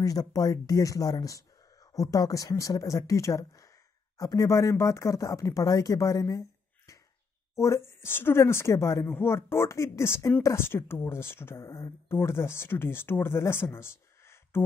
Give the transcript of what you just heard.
The poet D.H. Lawrence, who talks himself as a teacher, अपने बारे में बात करता, अपनी पढ़ाई के बारे में और स्टूडेंट्स के बारे में, who are totally disinterested toward the studies, toward the lessons.